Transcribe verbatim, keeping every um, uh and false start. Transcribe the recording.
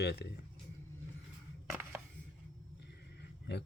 돼.